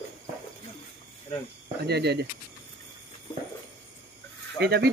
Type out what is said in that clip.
Adi, adi, adi. Eh, David.